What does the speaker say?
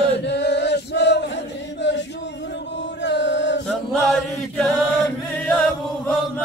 نسمة وحدي ما أشوف الغولاس. الله عليك يا أبو فاطمة.